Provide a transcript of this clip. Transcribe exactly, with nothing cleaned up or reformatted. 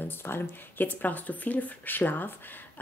Vor allem jetzt brauchst du viel Schlaf.